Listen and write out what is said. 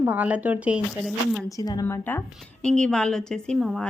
వాళ్ళతో చేయించడమే మంచిదనమాట. ఇంక వాళ్ళు వచ్చేసి మా వారు.